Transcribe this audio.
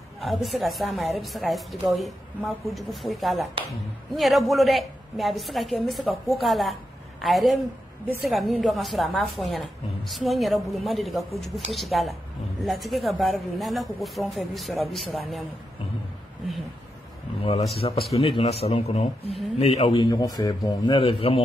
Aw bɛ se ka s'a ma, a yɛrɛ bɛ se ka expliquer aw ye. N ma kojugu foyi k'a la n yɛrɛ bolo dɛ, mais a bɛ se ka kɛ n bɛ se ka ko k'a la, a yɛrɛ bɛ se ka min dɔn ka sɔrɔ a m'a fɔ n ɲɛna. Sinon n yɛrɛ bolo, n ma deli ka kojugu fosi k'a la. Latigɛ ka baara don, n'Ala ko ko fɛn o fɛn b'i sɔrɔ, a b'i sɔrɔ a nɛmu. Voilà, c'est ça, parce que ne donna salon kɔnɔ, ne ye aw ye ɲɔgɔn fɛ. Bon, ne yɛrɛ vraiment.